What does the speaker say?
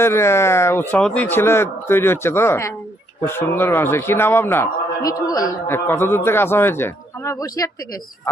উৎসাহতেই ছেলে তৈরি হচ্ছে তো? হ্যাঁ। খুব সুন্দর মানুষ। কি নাম আপনার? মিঠু গোলদার। কত দূর থেকে আসা হয়েছে? আমরা বসিরহাট থেকে এসেছি।